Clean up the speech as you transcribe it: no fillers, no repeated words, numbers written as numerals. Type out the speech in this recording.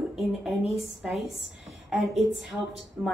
In any space, and it's helped my